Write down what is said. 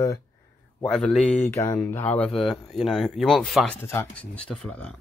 whatever league and however, you know, you want fast attacks and stuff like that.